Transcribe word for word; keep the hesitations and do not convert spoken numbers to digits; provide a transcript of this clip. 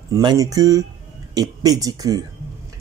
Manucure et pédicure.